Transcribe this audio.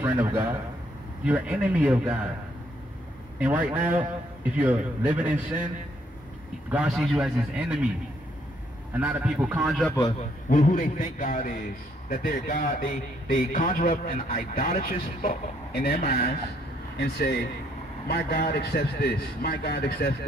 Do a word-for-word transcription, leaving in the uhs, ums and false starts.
Friend of God. You're an enemy of God. And right now, if you're living in sin, God sees you as his enemy. A lot of people conjure up a, who they think God is, that they're God. They, they conjure up an idolatrous thought in their minds and say, my God accepts this, my God accepts